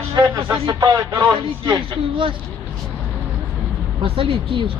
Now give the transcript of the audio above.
Машины засыпают дороги Посолить киевскую власть. Посолить киевскую.